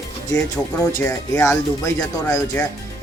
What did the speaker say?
જે છોકરો છે એ હાલ દુબઈ જતો રહ્યો છે.